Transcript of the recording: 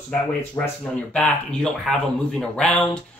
So that way it's resting on your back and you don't have them moving around.